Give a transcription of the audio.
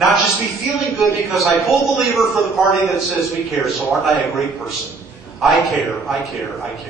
Not just be feeling good because I pulled the lever for the party that says we care, so aren't I a great person? I care, I care, I care.